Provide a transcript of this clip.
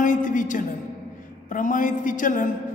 પ્રમાણિત વિચલન. પ્રમાણિત વિચલન.